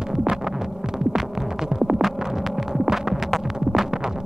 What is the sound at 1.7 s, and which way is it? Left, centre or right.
Music, centre.